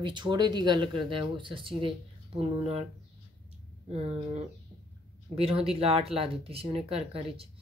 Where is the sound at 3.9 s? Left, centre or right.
Right.